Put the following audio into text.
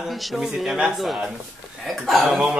Eu me senti ameaçado. É claro. Então vamos.